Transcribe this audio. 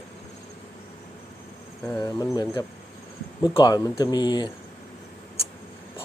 มันเหมือนกับ เมื่อก่อนมันจะมี